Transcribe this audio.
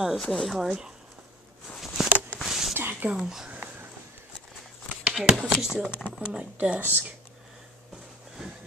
Oh, this is gonna be hard. Daggum. Here, let's just do it on my desk.